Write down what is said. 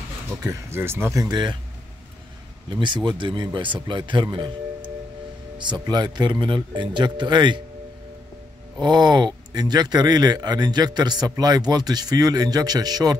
Okay, there is nothing there. Let me see what they mean by supply terminal. Supply terminal injector. Hey, oh, injector relay and injector supply voltage, fuel injection short.